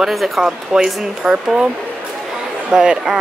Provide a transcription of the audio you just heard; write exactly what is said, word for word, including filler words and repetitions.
What is it called? Poison purple. But, um,